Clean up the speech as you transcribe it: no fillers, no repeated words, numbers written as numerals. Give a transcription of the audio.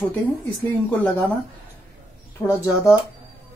होते हैं, इसलिए इनको लगाना थोड़ा ज़्यादा।